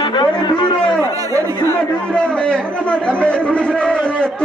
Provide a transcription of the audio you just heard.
ஒரு பீரோ, ஒரு சின்ன பீரோ.